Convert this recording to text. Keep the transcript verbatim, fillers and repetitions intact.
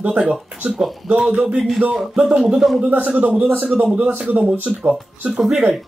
Do tego, szybko, do, do, biegnij do, do domu, do domu, do naszego domu, do naszego domu, do naszego domu, szybko, szybko, biegaj.